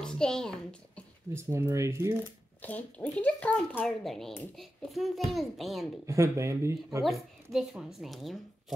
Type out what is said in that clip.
Stand. This one right here. Okay, we can just call them part of their name. This one's name is Bambi. Bambi? Okay. What's this one's name?